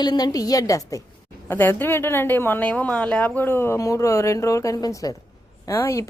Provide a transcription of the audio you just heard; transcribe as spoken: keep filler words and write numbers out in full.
వెళ్ళిందంటే ఈ అడ్డేస్తాయి. అది దరిద్రం ఏంటోనండి. మొన్న ఏమో మా ల్యాబ్ కూడా మూడు రో- రెండు రోజులు కనిపించలేదు. ఆ, ఇప్పుడు.